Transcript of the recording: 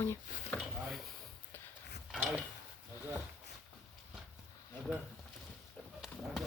Ай. Ай. Назад. Назад. Назад.